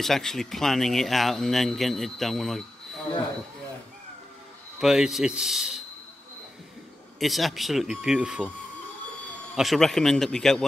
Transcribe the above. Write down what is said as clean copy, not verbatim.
It's actually planning it out and then getting it done when I. Yeah. But it's absolutely beautiful. I shall recommend that we get one.